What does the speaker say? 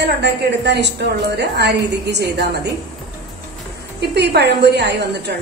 ഉണ്ടാക്കിയെടുക്കാൻ ഇഷ്ടമുള്ളവർ ആ രീതിക്ക് ചെയ്താൽ മതി. ഇപ്പൊ ഈ പഴംപൊരി ആയി വന്നിട്ടുണ്ട്.